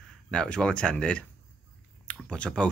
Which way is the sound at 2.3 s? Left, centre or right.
Left.